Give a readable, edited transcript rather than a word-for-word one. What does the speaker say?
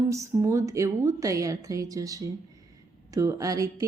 Smooth એવું તૈયાર થઈ જશે. તો આ રીતે.